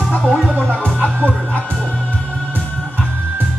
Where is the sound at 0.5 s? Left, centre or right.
Left.